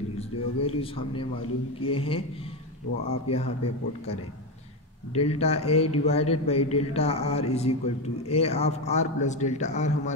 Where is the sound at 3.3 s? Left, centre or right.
Centre.